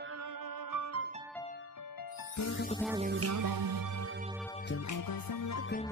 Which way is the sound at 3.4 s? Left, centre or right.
Right.